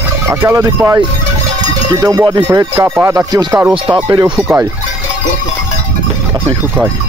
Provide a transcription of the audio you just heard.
Aquela de pai que tem um bode preto capado, aqui tem uns caroços, tá, perdeu o chucai. Tá sem chucai.